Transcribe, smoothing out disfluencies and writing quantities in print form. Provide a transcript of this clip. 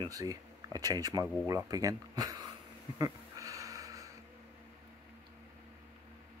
You can see I changed my wall up again.